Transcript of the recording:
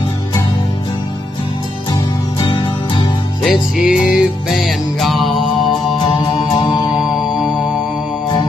Since you've been gone.